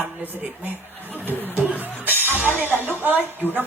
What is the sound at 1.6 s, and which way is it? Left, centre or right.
Music, right.